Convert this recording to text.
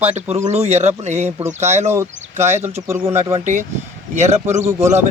పాటి పురుగులు, ఇప్పుడు కాయలో కాయతొలుచు పురుగు ఉన్నటువంటి ఎర్ర పురుగు, గులాబీ.